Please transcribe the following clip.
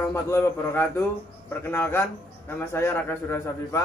Warahmatullahi wabarakatuh. Perkenalkan, nama saya Raka Surya Safifa.